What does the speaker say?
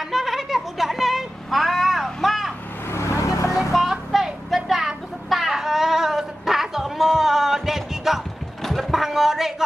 Mano ke budok ni? Mak. Gi beli kosek keda tu seta. Oh, seta sokmo, dek gi gok. Lepah ngorek gok.